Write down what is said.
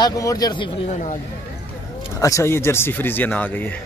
Jersey फ्रीजन आ गई। अच्छा, ये जर्सी फ्रीजियन आ गई है।